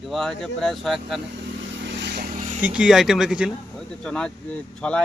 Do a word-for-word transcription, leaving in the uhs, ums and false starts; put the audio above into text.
দেওয়া হয়েছে প্রায় শয়েকখানে। কি কি আইটেম রেখেছিলেন? ওই তো চনা, ছোলা।